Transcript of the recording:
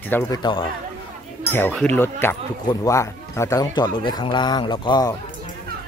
จะต้องไปต่อ แถวขึ้นรถกลับทุกคนว่าเราจะต้องจอดรถไว้ข้างล่าง แล้วก็